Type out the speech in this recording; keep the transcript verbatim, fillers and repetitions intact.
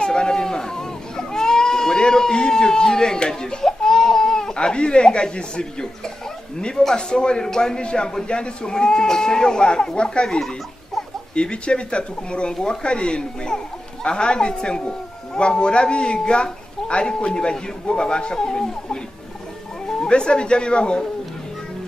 Abana b'Imana. Ubwo rero iyo ibyo byirengagijwe, abirengagiza ibyo nibo basohorerwa n'ijambo ryanditswe muri Timoteyo wa, wa kabiri ibice bitatu ku murongo wa karindwi, ahanditse ngo bahora biga ariko ntibagira ubwo babasha kumenya ukuri. Mbese bijya bibaho?